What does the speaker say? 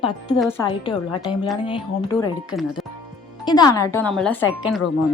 10 ദിവസമായിട്ടേ ഉള്ളൂ. ആ ടൈമിലാണ് ഞാൻ ഹോം ടൂർ എടുക്കുന്നത്. ഇതാണ് കേട്ടോ നമ്മളുടെ സെക്കൻഡ് റൂം.